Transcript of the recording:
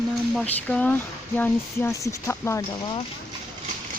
Hemen başka yani siyasi kitaplar da var.